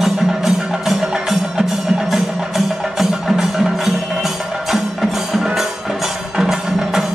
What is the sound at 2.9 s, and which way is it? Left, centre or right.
Music, centre.